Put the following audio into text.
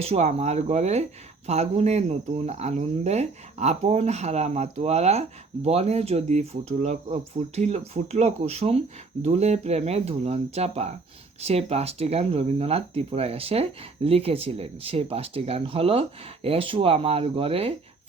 এসো আমার ঘরে, ফাগুনে নতুন আনন্দে, আপন হারা মাতোয়ারা, বনে যদি ফুটল কুসুম, দুলে প্রেমে ধুলন চাপা। সেই পাঁচটি গান রবীন্দ্রনাথ ত্রিপুরায় এসে লিখেছিলেন। সেই পাঁচটি গান হলো এসো আমার ঘরে,